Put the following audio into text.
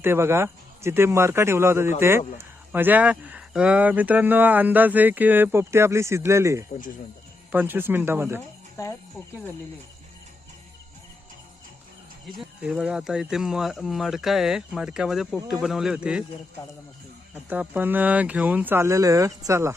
ते बघा, जिथे मडका ठेवला होता तिथे. म्हणजे मित्रांनो, अंदाज आहे की पोपटी आपली शिजलेली आहे. 25 मिनिटं. 25 मिनिटामध्ये. तयार ओके झालेली आहे. हे बघा, आता इथे मडका आहे, मडक्यामध्ये पोपटी बनवली होती. आता आपण घेऊन चाललेलो आहे. चला.